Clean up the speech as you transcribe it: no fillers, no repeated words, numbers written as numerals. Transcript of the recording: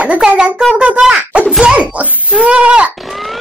的赞赞够不够多啦？我剪，我死。